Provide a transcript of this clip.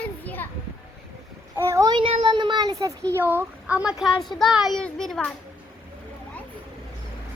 Ya. Oyun alanı maalesef ki yok ama karşıda A101 var.